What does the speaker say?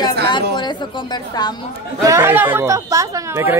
Hablar, por eso conversamos. Solo juntos pasan ahora.